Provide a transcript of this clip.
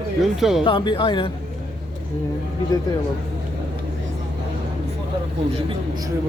Görüntü alalım. Tamam bir aynen. Bir detay alalım. Fotoğraf olunca bir şuraya.